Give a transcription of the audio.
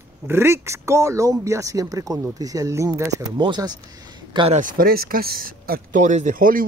Rix Colombia, siempre con noticias lindas, hermosas, caras frescas, actores de Hollywood.